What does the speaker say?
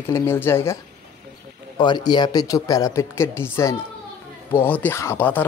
के लिए मिल जाएगा। और यहाँ पे जो पैरापेट का डिज़ाइन बहुत ही हवादार।